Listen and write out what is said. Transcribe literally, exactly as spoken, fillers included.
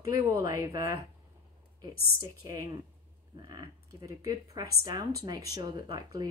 Glue all over, it's sticking there. Give it a good press down to make sure that that glue